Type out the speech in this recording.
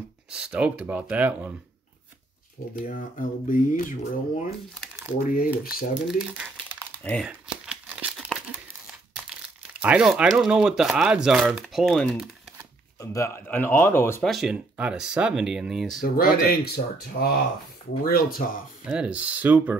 Stoked about that one. Pulled the LBs, real one. 48 of 70. Man. I don't know what the odds are of pulling an auto, especially out of 70 in these. The red inks are tough, real tough. That is super